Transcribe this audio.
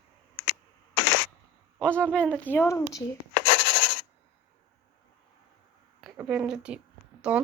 O zaman ben de diyorum ki ben de.